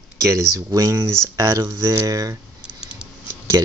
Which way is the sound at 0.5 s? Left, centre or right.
Right.